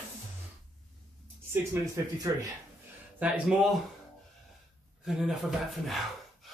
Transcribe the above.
6 minutes 53. That is more than enough of that for now.